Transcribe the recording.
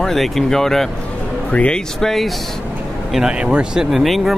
They can go to CreateSpace. You know, and we're sitting in Ingram.